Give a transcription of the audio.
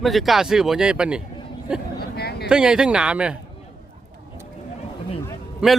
มันจะกล้าซื้อบ่ใหญ่ปานนี้ ทั้งใหญ่ทั้งหนาแม่ แม่.